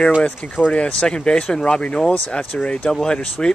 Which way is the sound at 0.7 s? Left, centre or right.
Centre.